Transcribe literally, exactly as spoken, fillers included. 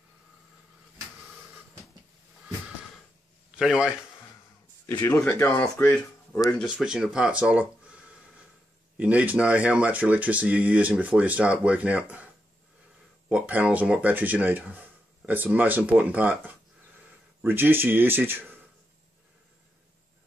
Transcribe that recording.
So anyway, if you're looking at going off grid or even just switching to part solar, you need to know how much electricity you're using before you start working out what panels and what batteries you need. That's the most important part. Reduce your usage.